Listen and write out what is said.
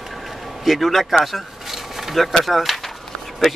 Tiene una casa especie.